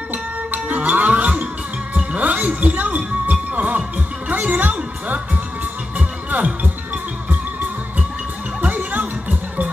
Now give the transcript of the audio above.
เอาละ เฮ้ยดีแล้ว เฮ้ยดีแล้ว เฮ้ยดีแล้ว